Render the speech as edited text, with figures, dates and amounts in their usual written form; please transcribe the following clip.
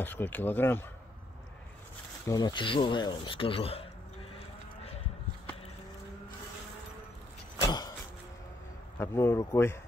Сколько килограмм. Но она тяжелая, я вам скажу. Одной рукой.